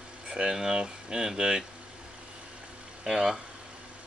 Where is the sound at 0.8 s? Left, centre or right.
Right.